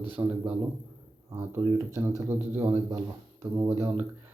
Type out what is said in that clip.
অনেক ভালো। তোর ইউটিউব চ্যানেল থাকলে যদি অনেক ভালো। তো মোবাইলে অনেক।